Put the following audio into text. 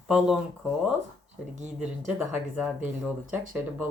Balon kol. Şöyle giydirince daha güzel belli olacak. Şöyle balon.